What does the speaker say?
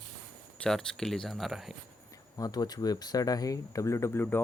Charge केले जाणार आहे. महत्त्वाची वेबसाईट आहे ww.